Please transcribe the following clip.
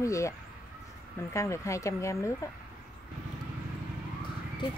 Quý vị ạ. Mình cân được 200g nước á. Tiếp.